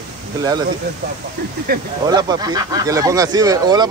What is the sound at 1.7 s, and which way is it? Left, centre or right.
Speech, right.